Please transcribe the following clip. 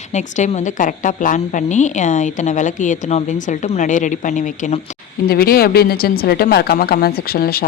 Next time வந்து கரெக்டாக plan பண்ணி இத்தனை விளக்கு ஏற்றணும் அப்படின்னு சொல்லிட்டு முன்னாடியே ரெடி பண்ணி வைக்கணும். இந்த வீடியோ எப்படி இருந்துச்சுன்னு சொல்லிட்டு மறக்காமல் கமெண்ட் செக்ஷனில் ஷேர்.